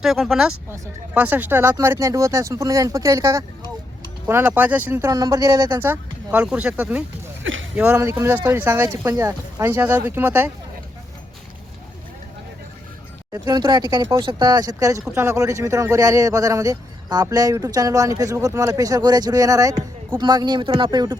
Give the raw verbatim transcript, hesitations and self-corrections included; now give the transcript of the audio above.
एकोणपन्नास पासष्ट. लात मारीत नाही, डुवत नाही, संपूर्ण गॅरंटी पक्की राहील काका. कोणाला पाहिजे असेल मित्रांनो, नंबर दिलेला आहे त्यांचा, कॉल करू शकता तुम्ही. व्यवहारामध्ये कमी जास्त होईल. सांगायची पण ऐंशी हजार रुपये किंमत आहे. शेतकरी मित्रांनो, या ठिकाणी पाहू शकता, शेतकऱ्याची खूप चांगल्या क्वालिटीची मित्रांनो गोरे आले आहेत बाजारामध्ये. आपल्या यूट्यूब चॅनलवर आणि फेसबुकवर तुम्हाला स्पेशल गोऱ्याचे व्हिडिओ येणार आहेत. खूप मागणी आहे मित्रांनो आपल्या यूट्यूब.